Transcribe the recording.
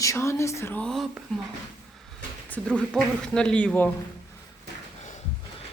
Нічого не зробимо. Це другий поверх наліво.